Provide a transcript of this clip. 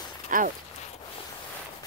Out.